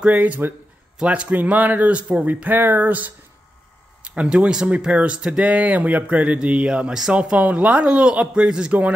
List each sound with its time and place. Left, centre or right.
0.0 s speech: right
0.9 s speech: centre
4.0 s speech: centre